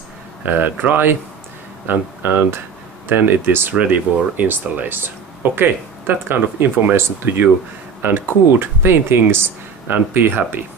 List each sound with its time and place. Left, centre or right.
0.5 s speech: right